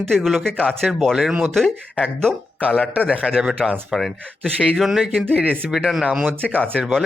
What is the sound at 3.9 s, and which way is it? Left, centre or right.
Speech, centre.